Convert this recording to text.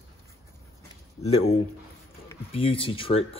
Little beauty trick.